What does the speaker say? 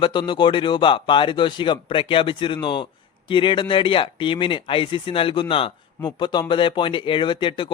51 കോടി രൂപ പാരിതോഷികം പ്രഖ്യാപിച്ചിരുന്നു. കിരീടം നേടിയ ടീമിന് ICC നൽകുന്ന 39.78.